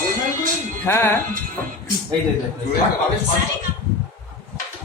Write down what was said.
হ্যাঁ, এই।